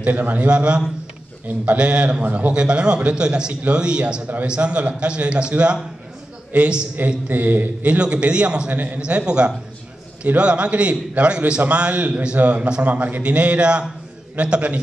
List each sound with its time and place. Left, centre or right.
0.0 s a man's voice: right
8.6 s a man's voice: right